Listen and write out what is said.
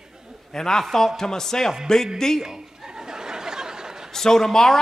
And I thought to myself, big deal. So tomorrow